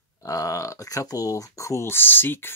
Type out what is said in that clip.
A couple cool Seek